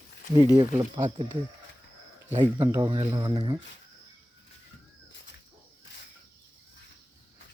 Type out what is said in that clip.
வீடியோக்களை பார்த்துட்டு லைக் பண்ணுறவங்க எல்லாம் வந்துங்க.